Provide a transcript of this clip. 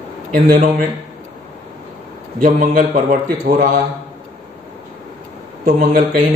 इन दिनों में जब मंगल परिवर्तित हो रहा है तो मंगल कहीं।